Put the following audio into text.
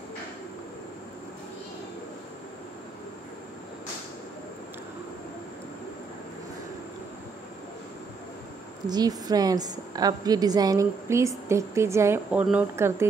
जी friends, आप ये designing please देखते जाएं और नोट करते।